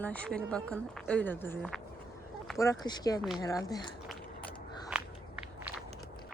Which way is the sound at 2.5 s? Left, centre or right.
Centre.